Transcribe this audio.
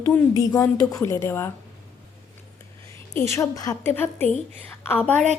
নতুন দিগন্ত খুলে দেওয়া। এসব ভাবতে ভাবতেই আবার এক।